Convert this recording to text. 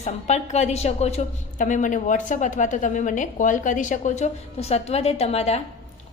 સંપર્ક કરી શકો છો. તમે મને વોટ્સઅપ અથવા તો તમે મને કોલ કરી શકો છો. તો સત્વરે તમારા.